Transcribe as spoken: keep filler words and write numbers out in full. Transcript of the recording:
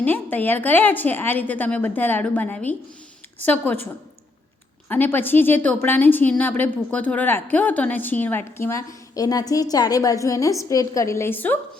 તૈયાર કર્યા છે. આ રીતે તમે બધા લાડુ બનાવી શકો છો. અને પછી જે ટોપરાની છીણનો આપણે ભૂકો થોડો રાખ્યો હતો ને છીણ વાટકીમાં, એનાથી ચારે બાજુ એને સ્પ્રેડ કરી લઈશું.